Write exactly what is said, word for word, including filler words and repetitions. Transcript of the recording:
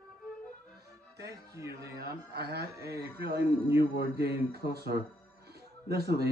Thank you, Liam. I had a feeling you were getting closer. Listen, Liam.